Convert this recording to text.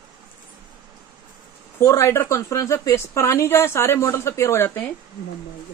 4 rider conference है, पुरानी जो है सारे मॉडल से पेयर हो जाते हैं।